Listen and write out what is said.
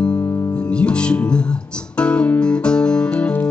And you should not.